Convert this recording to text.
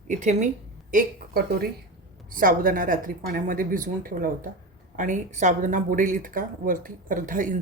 इथे मी एक कटोरी साबुदाणा रात्री पाण्यामध्ये भिजवून ठेवला होता आणि साबुदाणा बुडेल इतका वरती अर्धा इंच.